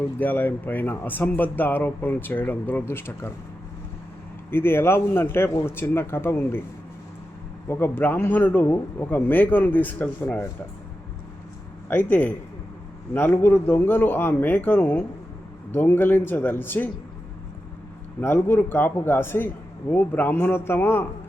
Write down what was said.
విశ్వవిద్యాలయం పైన అసంబద్ధ ఆరోపణలు చేయడం దురదృష్టకరం. ఇది ఎలా ఉందంటే ఒక చిన్న కథ ఉంది. ఒక బ్రాహ్మణుడు ఒక మేకను తీసుకెళ్తున్నాడట. అయితే నలుగురు దొంగలు ఆ మేకను దొంగలించదలిచి నలుగురు కాపు కాసి, ఓ బ్రాహ్మణోత్తమా,